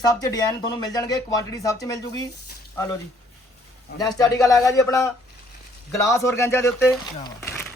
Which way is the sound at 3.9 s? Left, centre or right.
Centre.